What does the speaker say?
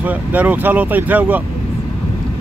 داروا لك لوطيل تاوقا.